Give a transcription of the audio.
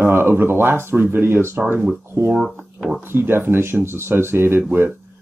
Over the last three videos, starting with core or key definitions associated with